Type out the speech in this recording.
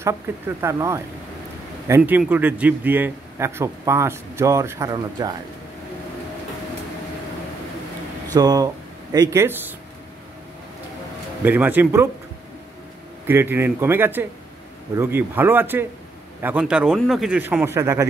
সব ক্ষেত্রে তা নয়। অ্যান্টিম ক্রুডের জিভ দিয়ে 105 জ্বর সারানো যায়। সো এই case very much improved, creatinine কমে গেছে, রোগী ভালো আছে। এখন তার অন্য কিছু সমস্যা দেখা।